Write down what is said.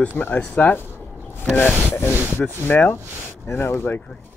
I sat and the smell, and I was like,